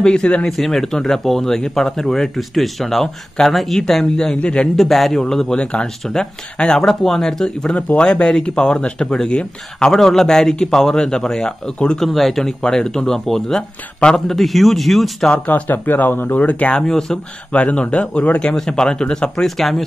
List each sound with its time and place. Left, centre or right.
0.0 s speech: centre
0.5 s speech: centre
4.4 s speech: left
4.7 s speech: centre
9.9 s speech: centre
12.0 s speech: centre
15.3 s a man's voice: left
16.3 s speech: left
16.7 s speech: centre
17.5 s speech: left
18.4 s speech: centre
19.4 s speech: centre